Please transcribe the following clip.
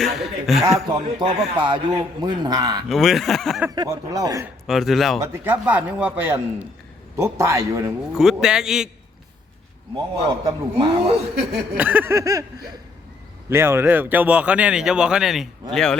ค่าซ่อมท่อประปาอยู่ 15,000 พอทุเลา พอทุเลา บัดนี้กลับบ้านยังว่าไปอันตบท้ายอยู่นะ ขุดแตกอีก มองว่าออกตำลูกหมาว่ะ แล้วเด้อ เจ้าบอกเขาแน่นี่ เจ้าบอกเขาแน่นี่ แล้ว